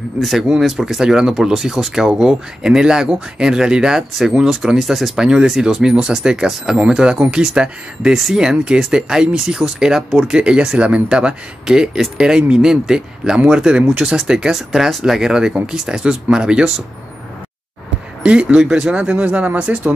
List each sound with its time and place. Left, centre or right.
0.2 s speech: centre
15.1 s speech: centre
18.2 s speech: right